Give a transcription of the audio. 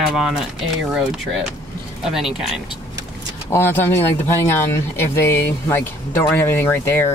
Have on a road trip of any kind. Well, that's something like depending on if they like don't really have anything right there.